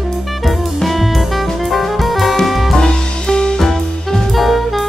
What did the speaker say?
(no speech)